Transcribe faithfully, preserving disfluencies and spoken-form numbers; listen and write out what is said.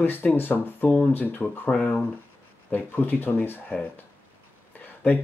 Twisting some thorns into a crown, they put it on his head. They